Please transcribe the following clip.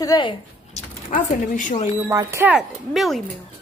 Today, I'm going to be showing you my cat, Millie Mill.